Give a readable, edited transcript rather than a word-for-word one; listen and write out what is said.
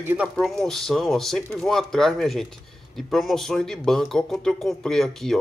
Peguei na promoção, ó. Sempre vão atrás, minha gente, de promoções de banca. Ó quanto eu comprei aqui, ó.